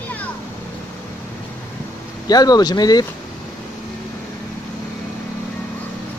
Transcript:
Gel babacığım Elif.